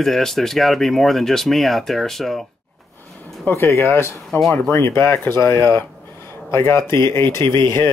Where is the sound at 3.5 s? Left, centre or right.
Left.